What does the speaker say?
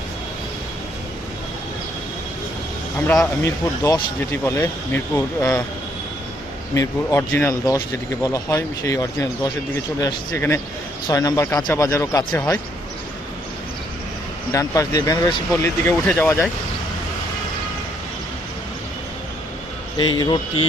আমরা মিরপুর 10 যেটি বলে, মিরপুর অরিজিনাল 10 যেটিকে বলা হয়, সেই অরিজিনাল 10-এর দিকে চলে আসছি। এখানে 6 নম্বর কাঁচা বাজারও কাছে হয়। ডান পাশ দিয়ে বেনারসি পল্লীর দিকে উঠে যাওয়া যায়। এই রোডটি।